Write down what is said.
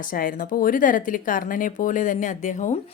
ആയിരുന്നു. അപ്പോൾ ഒരു തരത്തിൽ കർണനെ പോലെ തന്നെ അദ്ദേഹവും.